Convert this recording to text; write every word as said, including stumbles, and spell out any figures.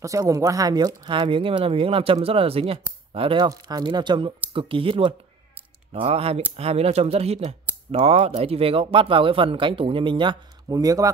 Nó sẽ gồm có hai miếng, hai miếng cái miếng nam châm rất là dính này. Đấy, thấy không? Hai miếng nam châm cực kỳ hít luôn. Đó, hai miếng hai miếng nam châm rất hít này. Đó, đấy thì về các bác bắt vào cái phần cánh tủ nhà mình nhá. Một miếng các bác.